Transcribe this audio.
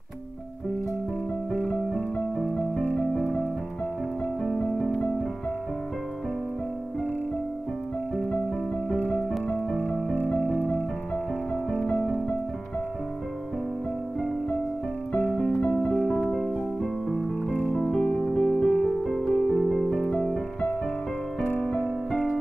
(no speech)